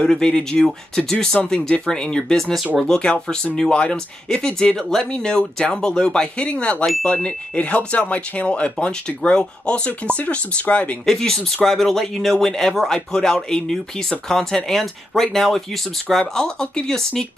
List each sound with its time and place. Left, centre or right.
0.0 s speech: centre
6.4 s speech: left
10.1 s speech: left
11.1 s speech: centre